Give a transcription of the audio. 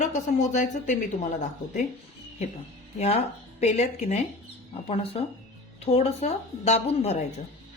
कसं मोजायचं ते मी तुम्हाला दाखवते. हे पण या पेल्यात की नाही आपण असं थोडंसं दाबून भरायचं.